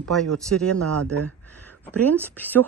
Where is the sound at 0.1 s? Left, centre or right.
Centre.